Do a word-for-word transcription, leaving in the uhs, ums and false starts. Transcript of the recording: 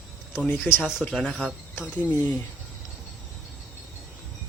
ตรงนี้คือชัดสุดแล้วนะครับ เท่าที่มี